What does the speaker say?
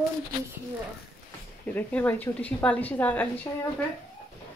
ये देखें हमारी छोटी सी पालिश अलीशा यहाँ पे।